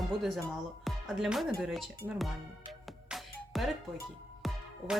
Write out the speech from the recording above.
Буде замало. А для мене, до речі, нормально. Передпокій. У вас